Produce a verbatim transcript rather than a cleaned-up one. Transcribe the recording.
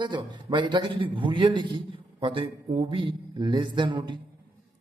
তাই তো? বা এটাকে যদি ঘুরিয়ে লিখি, অতএব O B less than O D.